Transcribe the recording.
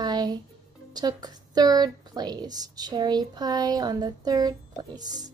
Took third place. Cherry Pie on the third place.